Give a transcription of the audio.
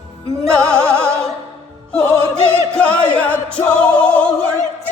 나 어디 가야 좋을지.